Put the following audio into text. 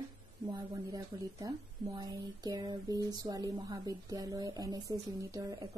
মই বন্দিতা কলিতা। মই KRB ছোৱালী মহাবিদ্যালয় NSS ইউনিটৰ।